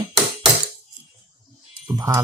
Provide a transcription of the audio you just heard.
ভালো।